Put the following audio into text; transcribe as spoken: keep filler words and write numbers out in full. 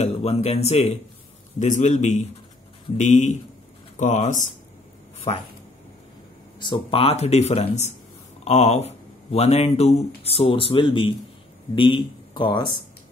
One can say this will be d cos phi. So path difference of one and two source will be d cos.